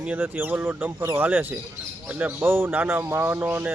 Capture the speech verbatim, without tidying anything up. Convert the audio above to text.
એની અંદરથી ઓવરલોડ ડમ્ફરો હાલે છે, એટલે બહુ નાના વાહનો અને.